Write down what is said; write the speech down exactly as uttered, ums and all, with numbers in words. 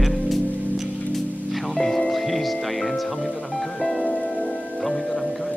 Tell me, please, Diane, tell me that I'm good. Tell me that I'm good.